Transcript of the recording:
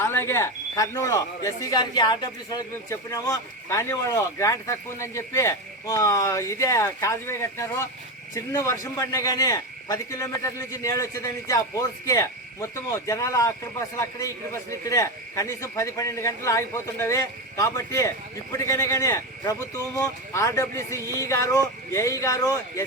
అలాగే కర్నూలు ఎస్సీ గారికి ఆర్డబ్ల్యూఎస్ వాళ్ళకి మేము చెప్పినాము, కానీ వాళ్ళు గ్రాంట్ తక్కువ ఉందని చెప్పి ఇదే కాజువే కట్టినారు. చిన్న వర్షం పడినా కానీ 10 కిలోమీటర్ల నుంచి నీళ్ళు వచ్చేదాని నుంచి ఆ ఫోర్స్కి మొత్తము జనాలు అక్కడ బస్సులు అక్కడే, ఇక్కడ బస్సులు ఇక్కడే, కనీసం 10-12 గంటలు ఆగిపోతున్నవి. కాబట్టి ఇప్పటికైనా కానీ ప్రభుత్వము ఆర్డబ్ల్యూసీ ఈ గారు, ఏఈ గారు,